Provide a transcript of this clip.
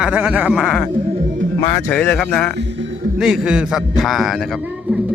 ทั้งนั้นนะครับ มาเฉยเลยครับนะฮะ นี่คือศรัทธานะครับ